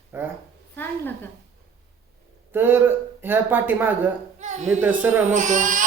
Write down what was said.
हा? सांडलं का? तर ह्या पाठीमाग मी तर सरळ म्हणतो.